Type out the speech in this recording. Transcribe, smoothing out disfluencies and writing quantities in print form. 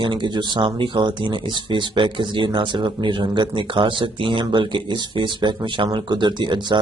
यानी कि जो सांवली ख़वातीन हैं इस फेस पैक के ज़रिए ना सिर्फ अपनी रंगत निखार सकती हैं बल्कि इस फेस पैक में शामिल कुदरती अज्जा।